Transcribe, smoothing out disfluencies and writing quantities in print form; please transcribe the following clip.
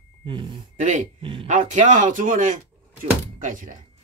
对不对？好，调好之后呢，就盖起来。